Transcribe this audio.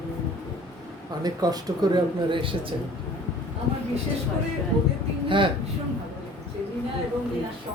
অনেক কষ্ট করে আপনারা এসেছেন। আমার বিশেষ করে ওদের তিনজন ভীষণ ভালো লেগেছে, রিনা এবং রিনার।